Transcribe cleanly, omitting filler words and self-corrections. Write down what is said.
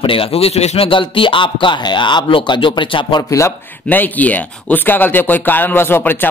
पड़ेगा, क्योंकि इसमें गलती आपका है, आप लोग का जो परीक्षा form fill up नहीं किए है उसका गलती है। कोई कारणवश वह परीक्षा।